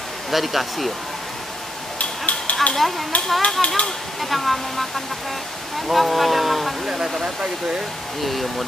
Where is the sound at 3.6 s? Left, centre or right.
Left.